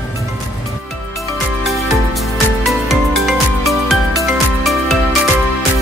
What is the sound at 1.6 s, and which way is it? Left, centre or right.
Music, centre.